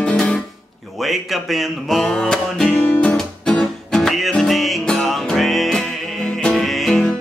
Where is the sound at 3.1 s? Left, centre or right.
Centre.